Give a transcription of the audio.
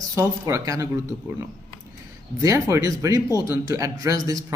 Solve করা কেন গুরুত্বপূর্ণ? Therefore, it is very important to address this.